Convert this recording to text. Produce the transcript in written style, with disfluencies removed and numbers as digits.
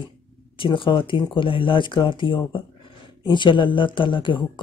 जिन ख़वातीन को लाइलाज करार दिया होगा, इंशाअल्लाह अल्लाह ताला के हुक्म।